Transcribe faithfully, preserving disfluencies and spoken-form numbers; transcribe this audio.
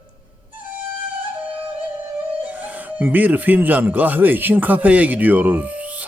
Bir fincan kahve için kafeye gidiyoruz.